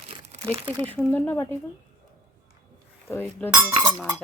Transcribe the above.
দেখতে কি সুন্দর না বাটিগুলো? তো এগুলো দিয়েছে মা।